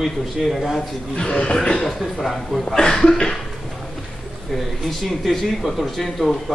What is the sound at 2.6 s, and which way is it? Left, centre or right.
Speech, centre.